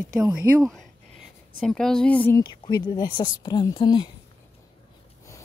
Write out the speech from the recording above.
Tem um rio, sempre é os vizinhos que cuidam dessas plantas, né?